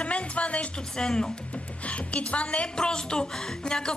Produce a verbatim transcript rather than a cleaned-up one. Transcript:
За мен това е нещо ценно. И това не е просто някакъв